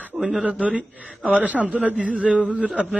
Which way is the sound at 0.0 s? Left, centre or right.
Right.